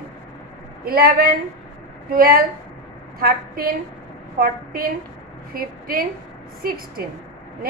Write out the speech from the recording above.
11, 12, 13, 14, 15, 16.